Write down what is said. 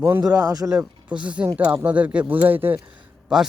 বন্ধুরা, আসলে প্রসেসিংটা আপনাদেরকে বুঝাইতে পারছি।